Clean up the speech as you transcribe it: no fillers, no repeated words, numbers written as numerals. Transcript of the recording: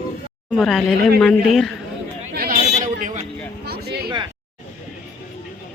समोर आलेले मंदिर.